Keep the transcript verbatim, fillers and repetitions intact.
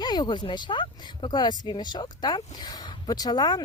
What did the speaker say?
Я його знайшла, поклала свій мішок та почала.